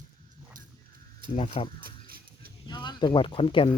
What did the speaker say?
นะครับ จังหวัดขอนแก่น